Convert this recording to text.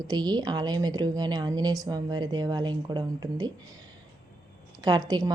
ఆలయం ఎదురుగానే ఆంజనేయ స్వామి వారి దేవాలయం కూడా ఉంటుంది. కార్తీక.